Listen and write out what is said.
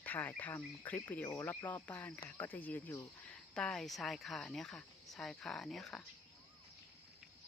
ถ่ายทำคลิปวิดีโอรอบๆบ้านค่ะ ก็จะยืนอยู่ใต้ชายคาเนี่ยค่ะ ชายคาเนี่ยค่ะ